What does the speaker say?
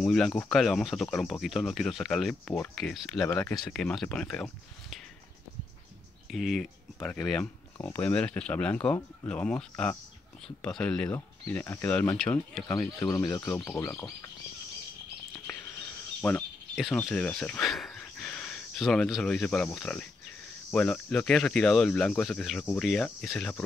Muy blancuzca, le vamos a tocar un poquito, no quiero sacarle porque la verdad que se quema, se pone feo. Y para que vean, como pueden ver, este está blanco, lo vamos a pasar el dedo. Miren, ha quedado el manchón y acá seguro mi dedo quedó un poco blanco. Bueno, eso no se debe hacer. Yo solamente se lo hice para mostrarle. Bueno, lo que he retirado, el blanco, eso que se recubría, esa es la